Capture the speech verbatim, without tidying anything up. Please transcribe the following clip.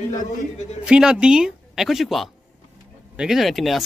Fila D, eccoci qua. Perché siamo nella